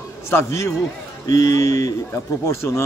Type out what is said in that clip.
Está vivo e proporcionando.